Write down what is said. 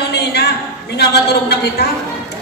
Nina, nangangaturog na kita.